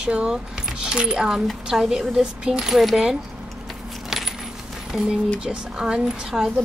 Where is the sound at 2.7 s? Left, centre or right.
Centre.